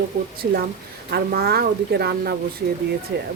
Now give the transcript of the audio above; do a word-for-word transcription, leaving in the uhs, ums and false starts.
করছিলাম, আর মা ওদিকে রান্না বসিয়ে দিয়েছে।